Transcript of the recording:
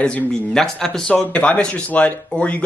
That is going to be next episode. If I miss your sled or you